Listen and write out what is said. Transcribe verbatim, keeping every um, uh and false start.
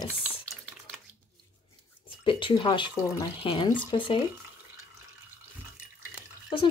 It's a bit too harsh for my hands per se. Doesn't